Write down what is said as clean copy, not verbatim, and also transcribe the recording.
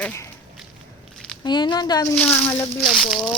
Ayan o, ang daming nangangalaglag oh.